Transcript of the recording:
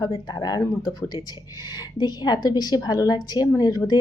তারার মতো ফুটেছে। দেখে এত বেশি ভালো লাগছে, মানে রোদে।